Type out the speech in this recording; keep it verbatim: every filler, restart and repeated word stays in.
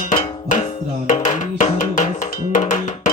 অস্ত্রাণি সর্বস্ত্রাণি।